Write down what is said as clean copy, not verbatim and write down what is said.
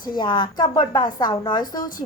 ชยา กับบทบาทสาวน้อยสู้ชี